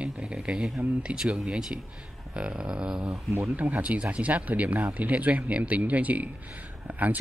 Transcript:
Cái thị trường thì anh chị muốn tham khảo giá chính xác thời điểm nào thì liên hệ cho em thì em tính cho anh chị áng.